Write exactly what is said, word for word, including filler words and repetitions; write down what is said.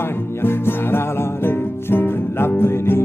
Sarà la legge dell'avvenire.